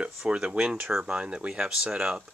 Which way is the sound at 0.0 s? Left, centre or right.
Centre.